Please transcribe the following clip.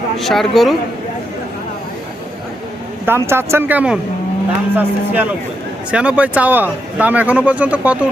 ষাড় গরু। দাম চাচ্ছেন কেমন? দাম চাচ্ছে 96। 96 চাওয়া। দাম এখনো পর্যন্ত কত?